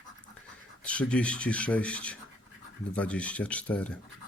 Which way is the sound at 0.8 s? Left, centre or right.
Centre.